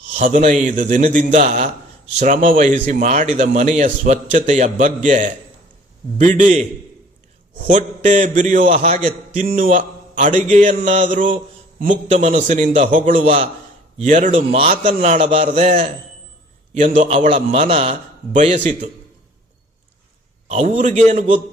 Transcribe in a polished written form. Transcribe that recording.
15 ದಿನದಿಂದ ಶ್ರಮವಹಿಸಿ ಮಾಡಿದ ಮನೆಯ ಸ್ವಚ್ಛತೆಯ ಬಗ್ಗೆ ಬಿಡಿ, ಹೊಟ್ಟೆ ಬಿರಿಯುವ ಹಾಗೆ ತಿನ್ನುವ ಅಡುಗೆಯನ್ನಾದರೂ ಮುಕ್ತ ಮನಸ್ಸಿನಿಂದ ಹೊಗಳುವ ಎರಡು ಮಾತನ್ನಾಡಬಾರದೆ ಎಂದು ಅವಳ ಮನ ಬಯಸಿತು. ಅವ್ರಿಗೇನು ಗೊತ್ತು?